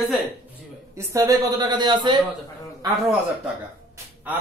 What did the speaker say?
আছে? স্থায়ী ব্যয় কত টাকা দেওয়া আছে? 18,000 টাকা। আর